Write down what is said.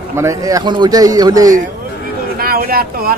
মানে এখন ওইটাই হলে না হলে আর তো।